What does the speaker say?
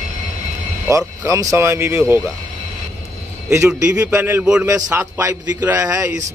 और कम समय में भी होगा। ये जो DV panel board में 7 पाइप दिख रहा है, इस।